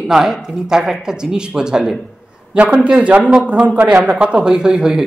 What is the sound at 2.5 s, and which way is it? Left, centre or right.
Speech, right.